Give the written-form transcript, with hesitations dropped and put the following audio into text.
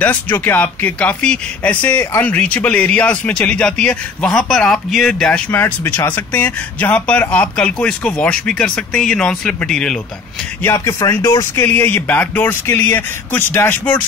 Dust जो कि आपके काफ़ी ऐसे अनरीचेबल एरियाज में चली जाती है, वहां पर आप ये डैश मैट्स बिछा सकते हैं जहां पर आप कल को इसको वॉश भी कर सकते हैं। ये non slip material होता है। ये आपके फ्रंट डोर्स के लिए, ये बैक डोर्स के लिए, कुछ डैशबोर्ड्स।